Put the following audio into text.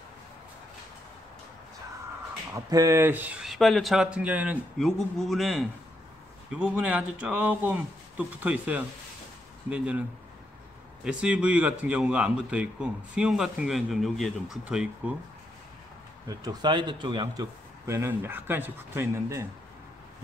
자, 앞에 휘발유차 같은 경우에는 요 부분에 아주 조금 또 붙어 있어요. 근데 이제는 SUV 같은 경우가 안 붙어 있고, 승용 같은 경우에는 좀 여기에 좀 붙어 있고, 이쪽 사이드 쪽 양쪽에는 약간씩 붙어 있는데.